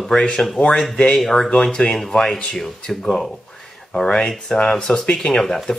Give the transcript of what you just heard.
Celebration, or they are going to invite you to go. All right. So speaking of that, the